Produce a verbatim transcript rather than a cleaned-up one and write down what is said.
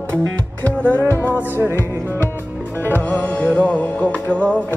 그대를 멋으리 향그러운 꽃길로.